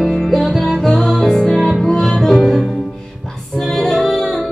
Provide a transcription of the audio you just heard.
¿Qué otra cosa puedo dar? Pasarán.